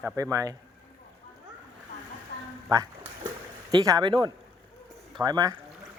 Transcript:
กลับไปใหม่ ไป ตีขาไปนู่น ถอยมา